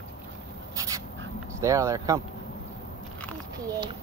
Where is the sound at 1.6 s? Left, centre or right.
Centre.